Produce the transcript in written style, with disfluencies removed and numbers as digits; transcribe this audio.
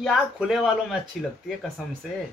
यार खुले वालों में अच्छी लगती है कसम से।